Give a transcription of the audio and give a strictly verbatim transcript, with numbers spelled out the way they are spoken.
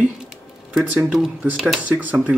Fits into this test stick something.